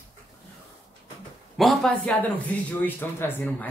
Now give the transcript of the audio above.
Bom, rapaziada, no vídeo de hoje estamos trazendo mais